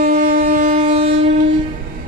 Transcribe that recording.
(no speech)